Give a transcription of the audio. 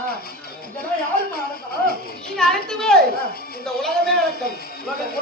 இதெல்லாம் யாருமா அடக்கம்? இது அனைத்துமே இந்த உலகமே அடக்கம்.